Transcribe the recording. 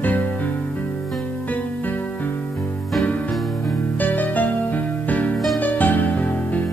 (no speech)